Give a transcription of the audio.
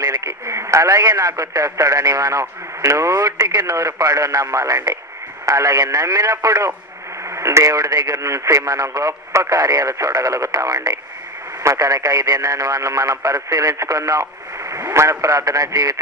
అలాగే నాకు చేస్తాడని మనం 100కి 100 పాళ్ళు నమ్మాలండి. అలాగే నమ్మినప్పుడు దేవుడి దగ్గర నుంచి మనం గొప్ప కార్యాలు చూడగలుగుతామండి. కనుక ఇదే మనం పరిశీలించుకుందాం మన ప్రార్థనా జీవితం.